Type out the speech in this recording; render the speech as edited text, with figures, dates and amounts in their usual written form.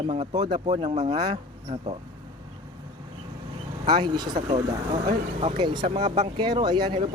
Mga toda po ng mga ano to? Ah, hindi siya sa toda. Oh, ay, okay, sa mga bangkero, ayan, hello po.